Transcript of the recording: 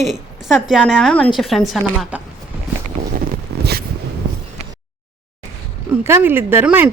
సత్య అనే ఆమె మంచి ఫ్రెండ్స్ అన్నమాట. ఇంకా వీళ్ళిద్దరు మా ఇంటి.